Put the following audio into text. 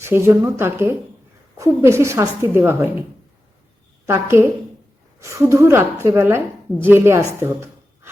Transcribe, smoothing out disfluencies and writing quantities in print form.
সেই জন্য তাকে খুব বেশি শাস্তি দেওয়া হয়নি। তাকে শুধু রাত্রেবেলায় জেলে আসতে হতো।